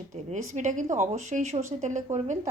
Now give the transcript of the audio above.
তেল। রেসিপিটা কিন্তু অবশ্যই সর্ষে তেলে করবেন।